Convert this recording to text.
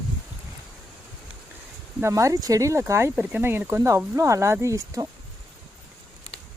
இந்த மாதிரி செடியில் காய் பறிக்கணும் எனக்கு வந்து அவ்வளோ அலாதி இஷ்டம்.